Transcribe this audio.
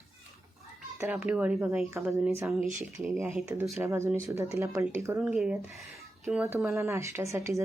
तर आपली वडी बघा एका बाजूने चांगली शेकलेली आहे, तर दुसऱ्या बाजूने सुद्धा तिला पलटी करून घेऊयात. किंवा तुम्हाला नाश्त्यासाठी जर